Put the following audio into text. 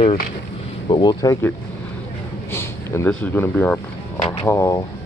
But we'll take it. And this is going to be our haul.